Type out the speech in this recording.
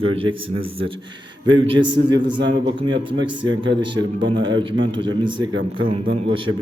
Göreceksinizdir. Ve ücretsiz yıldızname bakımı yaptırmak isteyen kardeşlerim bana Ercüment Hocam Instagram kanalından ulaşabilir.